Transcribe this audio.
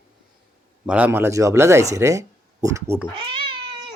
बाळा, मला जॉबला जायचे रे, उठ उठ उठ.